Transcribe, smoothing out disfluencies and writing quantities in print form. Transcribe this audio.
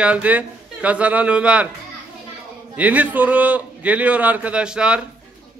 Geldi. Kazanan Ömer. Yeni soru geliyor arkadaşlar.